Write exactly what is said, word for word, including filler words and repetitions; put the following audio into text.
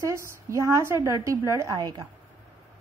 यहाँ से dirty blood आएगा।